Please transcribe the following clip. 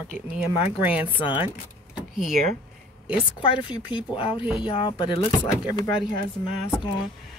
Get me and my grandson here. It's quite a few people out here, y'all, but it looks like everybody has a mask on.